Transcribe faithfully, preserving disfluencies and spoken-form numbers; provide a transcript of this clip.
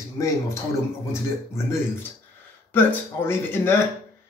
Name, I've told them I wanted it removed, but I'll leave it in there.